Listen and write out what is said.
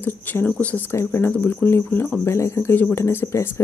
तो चैनल को सब्सक्राइब करना तो बिल्कुल नहीं भूलना और बेल आइकन का जो बटन है इसे प्रेस कर।